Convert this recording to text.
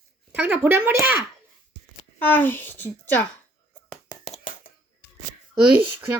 당장 버려 말이야! 아이, 진짜. 으이, 그냥.